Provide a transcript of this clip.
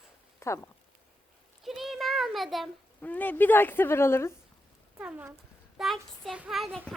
Tamam. Küreğimi almadım. Ne, bir dahaki sefer alırız. Tamam. Dahaki sefer de.